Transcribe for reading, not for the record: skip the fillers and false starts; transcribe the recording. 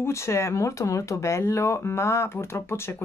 Luce molto molto bello, ma purtroppo c'è